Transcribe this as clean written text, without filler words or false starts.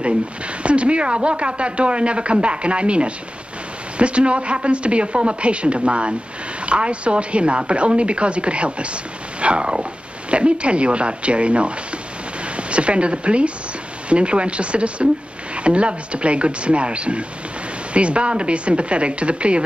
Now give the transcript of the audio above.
Him. Listen to me or I'll walk out that door and never come back, and I mean it. Mr. North happens to be a former patient of mine. I sought him out, but only because he could help us. How? Let me tell you about Jerry North. He's a friend of the police, an influential citizen, and loves to play Good Samaritan. He's bound to be sympathetic to the plea of